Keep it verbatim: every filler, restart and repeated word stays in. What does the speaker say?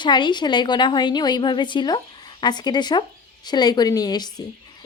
শাড়ি সেলাই করা হয়নি, ওইভাবে ছিল। আজকের সব সেলাই করে নিয়ে এসেছি।